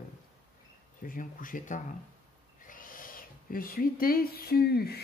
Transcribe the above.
Je viens me coucher tard. Hein. Je suis déçue.